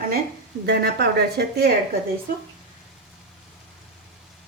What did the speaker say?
અને ધાણા પાવડર છે તે એડ કરી દઈશું.